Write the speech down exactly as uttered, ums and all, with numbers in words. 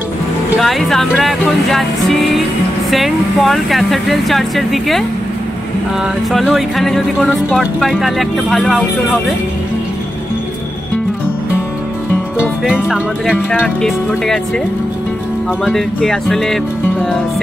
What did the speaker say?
Guys, আমরা এখন যাচ্ছি সেন্ট পল ক্যাথেড্রাল চার্চের দিকে। চলো, ওইখানে যদি কোনো স্পট পাই তাহলে একটা ভালো আউটডোর হবে। তো ফ্রেন্ডস, আমাদের একটা কেস ঘটে গেছে। আমাদেরকে আসলে।